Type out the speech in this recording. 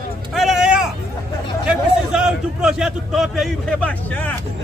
Olha aí, ó. Quem precisar de um projeto top aí, rebaixar.